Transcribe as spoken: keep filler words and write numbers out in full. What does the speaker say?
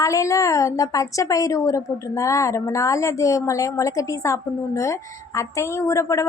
காலையில் இந்த பச்சை பயிறு ஊற போட்டிருந்தேன். ரொம்ப நாள் அது முளை முளைக்கட்டி சாப்பிட்ணுன்னு அத்தையும் ஊற போட.